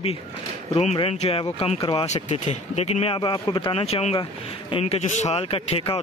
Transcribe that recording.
भी room rent जो है वो कम करवा सकते थे। लेकिन मैं अब आपको बताना चाहूँगा इनका जो साल का ठेका।